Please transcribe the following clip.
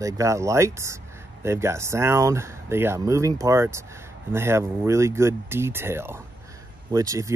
They've got lights, they've got sound, they got moving parts, and they have really good detail, which if